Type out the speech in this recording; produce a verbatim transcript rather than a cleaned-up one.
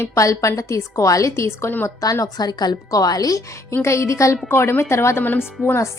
Pulp అంట తీసుకోవాలి. తీసుకొని మొత్తాన్ని ఒకసారి కలుపుకోవాలి. ఇంకా ఇది కలుపుకోవడమే. తర్వాత మనం స్పూన్.